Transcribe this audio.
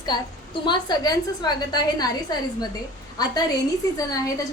नमस्कार, तुम्हा सगळ्यांचं स्वागत आहे नारी सारीजमध्ये. आता रेनी सीझन आहे. त्याच्या.